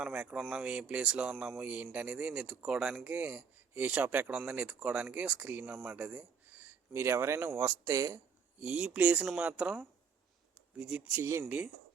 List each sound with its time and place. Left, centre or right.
0.0 s speech: centre; by 7.7 s right
7.9 s speech: right
8.6 s speech: centre
10.5 s a sound: centre
11.2 s speech: right
11.4 s speech: centre